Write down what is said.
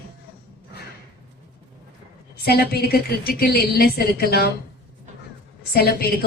சில பேருக்கு critical illness இருக்கலாம், சில பேருக்கு.